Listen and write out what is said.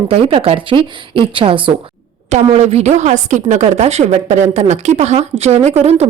कोणत्याही प्रकारची इच्छा असो. त्यामुळे व्हिडिओ हा स्किप न करता शेवटपर्यंत नक्की पहा, जेणेकरून.